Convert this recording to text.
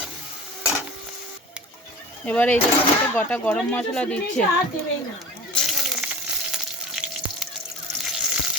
এবার এই দেখুন, এটা গোটা গরম মশলা দিচ্ছে। আর দেবেই না।